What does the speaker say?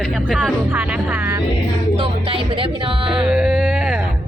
กับข้าวหนูพานะคะ ต้มไก่ไปเด้อพี่น้อง เออ